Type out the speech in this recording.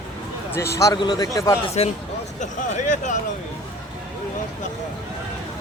যে সারগুলো দেখতে পারতেছেন।